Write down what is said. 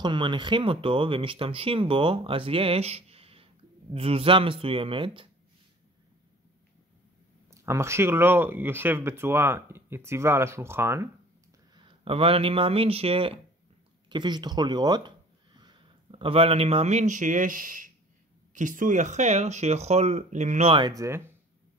אנחנו מניחים אותו ומשתמשים בו, אז יש תזוזה מסוימת. המכשיר לא יושב בצורה יציבה על השולחן, אבל אני מאמין כפי שתוכלו לראות, אבל אני מאמין שיש כיסוי אחר שיכול למנוע את זה.